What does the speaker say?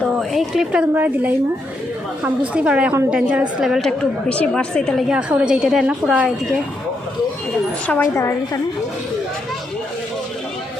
তো এই ক্লিপটা তোমরা দিলাইমু, আমি বুঝতেই পারো এখন ডেঞ্জারাস লেভেলটা একটু বেশি বাড়ছে, এটা লেগে কেউরে যাইতে দেয় না। পুরা এদিকে সবাই দাঁড়ায় এখানে।